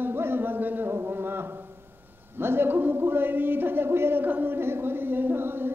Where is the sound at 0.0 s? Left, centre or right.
Right.